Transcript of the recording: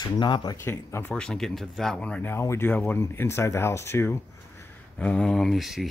Or not, but I can't unfortunately get into that one right now. We do have one inside the house too. You see.